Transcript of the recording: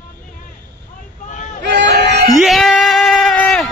ये।